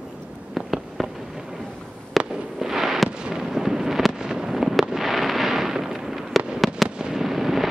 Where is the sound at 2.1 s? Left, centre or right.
Centre.